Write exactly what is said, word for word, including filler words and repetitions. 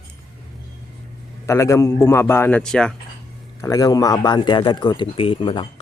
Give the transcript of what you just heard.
Talagang bumabanat siya. Talagang umaabante agad kung timpihit mo lang.